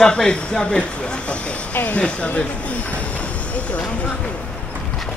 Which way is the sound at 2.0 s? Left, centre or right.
Centre.